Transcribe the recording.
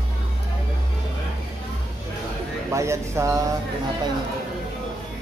Bayad sa tinapay nito.